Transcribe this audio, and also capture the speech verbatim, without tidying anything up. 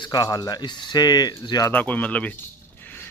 इसका हल है। इससे ज़्यादा कोई मतलब।